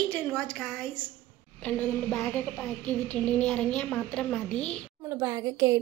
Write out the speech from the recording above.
And watch guys. കണ്ടോ, നമ്മൾ ബാഗൊക്കെ പാക്ക് ചെയ്തിട്ടുണ്ട്. ഇനി ഇറങ്ങിയാൽ മാത്രം മതി. നമ്മൾ ബാഗൊക്കെ.